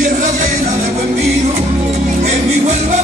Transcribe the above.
Tierra llena de buen vino, en mi Huelva.